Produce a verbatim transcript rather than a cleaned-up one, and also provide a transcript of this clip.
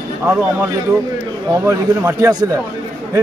আৰু আমাৰ যিটো সমবায়ৰ যিখিনি মাটি আছিলে, সেই।